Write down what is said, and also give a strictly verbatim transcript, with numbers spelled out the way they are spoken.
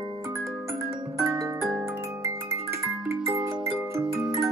(no speech)